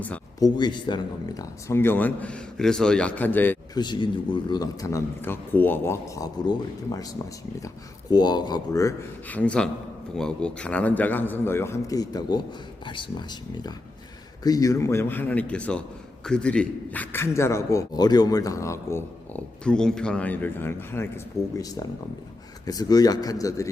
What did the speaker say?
항상 보고 계시다는 겁니다. 성경은 그래서 약한 자의 표식이 누구로 나타납니까? 고아와 과부로 이렇게 말씀하십니다. 고아와 과부를 항상 보호하고 가난한 자가 항상 너희와 함께 있다고 말씀하십니다. 그 이유는 뭐냐면 하나님께서 그들이 약한 자라고 어려움을 당하고 불공평한 일을 당하는 하나님께서 보고 계시다는 겁니다. 그래서 그 약한 자들이